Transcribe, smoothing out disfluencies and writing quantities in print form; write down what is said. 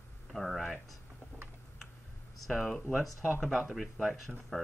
Alright, so let's talk about the reflection first.